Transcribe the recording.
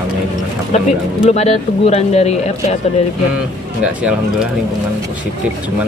Tapi belum ada teguran dari RT atau dari pihak? Enggak sih, alhamdulillah lingkungan positif, cuman.